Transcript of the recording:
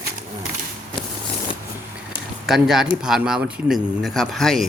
กันยาที่ผ่านมาวันที่1นะครับให้